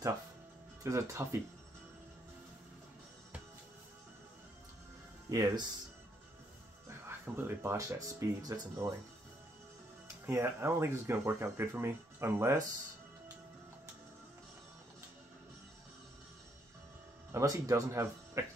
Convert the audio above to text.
Tough. This is a toughie. Yeah, this... I completely botched that speeds. That's annoying. Yeah, I don't think this is going to work out good for me. Unless he doesn't have